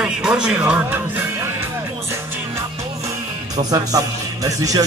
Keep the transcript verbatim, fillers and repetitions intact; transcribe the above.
Formy, no. To jsem tam neslyšel.